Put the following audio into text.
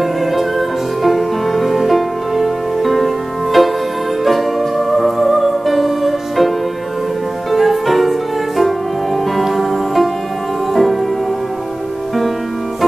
And all the joy that floods my soul.